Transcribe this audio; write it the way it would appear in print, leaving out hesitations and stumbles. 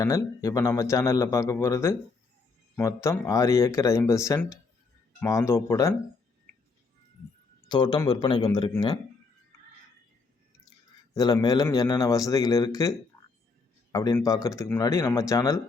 Channel. இப்போ நம்ம சேனலில் பார்க்க போகிறது மொத்தம் 6 ஏக்கர் 50 சென்ட் மாந்தோப்புடன் தோட்டம் விற்பனைக்கு வந்திருக்குங்க. இதில் மேலும் என்னென்ன வசதிகள் இருக்குது அப்படின்னு பார்க்குறதுக்கு முன்னாடி நம்ம சேனல்.